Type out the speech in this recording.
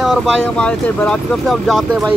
और भाई हम आए थे बैराज की तरफ से, अब जाते हैं भाई।